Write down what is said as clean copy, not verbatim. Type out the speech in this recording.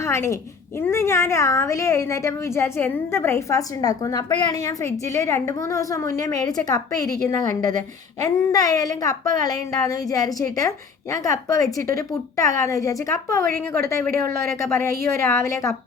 Honey. ഇന്ന് ഞാൻ രാവിലെ എഴുന്നേറ്റപ്പോൾ വിചാരിച്ചു എന്ത് ബ്രേക്ക്ഫാസ്റ്റ് ഉണ്ടാക്കുമെന്ന്. അപ്പോഴാണ് ഞാൻ ഫ്രിഡ്ജിൽ 2-3 ദിവസം മുന്നേ മേടിച്ച കപ്പ ഇരിക്കുന്ന കണ്ടത്. എന്തായാലും കപ്പ കളയണ്ടെന്ന് വിചാരിച്ചിട്ട് ഞാൻ കപ്പ വെച്ചിട്ടൊരു പുട്ടാകാമെന്ന് വിചാരിച്ചു. കപ്പ പുഴുങ്ങി കൊടുത്താൽ ഇവിടെയുള്ളവരൊക്കെ പറയും, അയ്യോ രാവിലെ കപ്പ.